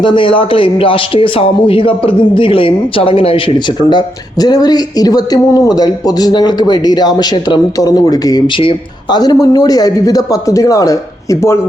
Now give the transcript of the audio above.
നേതാക്കളെയും രാഷ്ട്രീയ സാമൂഹിക പ്രതിനിധികളെയും ചടങ്ങിനായി ക്ഷണിച്ചിട്ടുണ്ട്. ജനുവരി 23 മുതൽ പൊതുജനങ്ങൾക്ക് വേണ്ടി രാമക്ഷേത്രം തുറന്നു കൊടുക്കുകയും ചെയ്യും. അതിനു മുന്നോടിയായി വിവിധ പദ്ധതികളാണ് ഇപ്പോൾ.